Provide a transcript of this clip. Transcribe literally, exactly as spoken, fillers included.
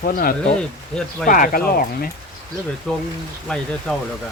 ฝนอะตก เลยเฮ็ดไว้ ฟ้าก็ร้องไหม เลยไปส่งไว้แต่เช้าแล้วก็